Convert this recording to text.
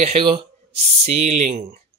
Xigo ceiling.